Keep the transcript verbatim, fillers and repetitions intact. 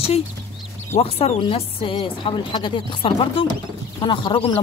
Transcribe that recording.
واخسر، والناس أصحاب الحاجة دي تخسر برضو، فأنا هخرجهم.